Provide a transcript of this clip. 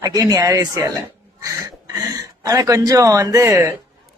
Again ஏர் ஏசியால. ஆனா கொஞ்சம் வந்து.